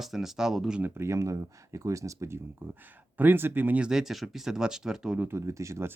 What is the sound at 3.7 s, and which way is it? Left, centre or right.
Speech, centre.